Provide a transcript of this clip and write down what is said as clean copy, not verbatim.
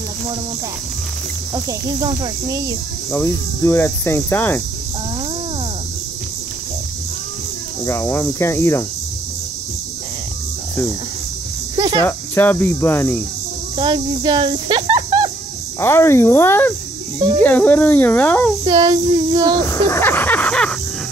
Like more than one pack. Okay, who's going first? Me or you? No, we do it at the same time. Oh. Okay. We got one. We can't eat them. Two. Chubby Bunny. Ari, what? You can't put it in your mouth?